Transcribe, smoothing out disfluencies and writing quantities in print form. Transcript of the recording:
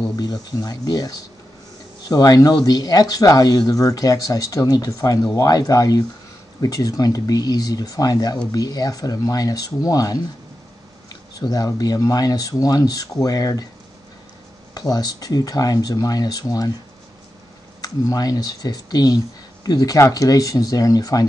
Will be looking like this. So I know the x value of the vertex. I still need to find the y value, which is going to be easy to find. That will be f at a minus 1. So that will be a minus 1 squared plus 2 times a minus 1 minus 15. Do the calculations there and you find